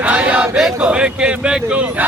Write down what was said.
ಬೇಕೇ ಬೇಕು.